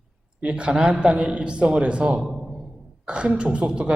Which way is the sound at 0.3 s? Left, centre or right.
Right.